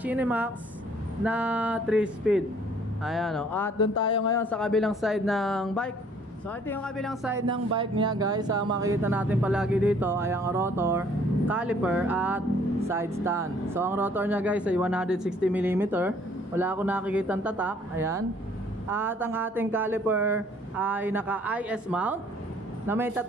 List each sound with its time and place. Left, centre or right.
0.0 s speech: centre